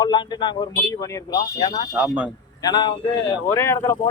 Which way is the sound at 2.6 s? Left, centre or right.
Centre.